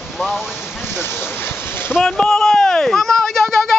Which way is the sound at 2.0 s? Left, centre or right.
Centre.